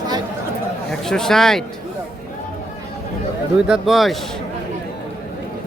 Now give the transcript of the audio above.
160, দুই দাঁত বয়স।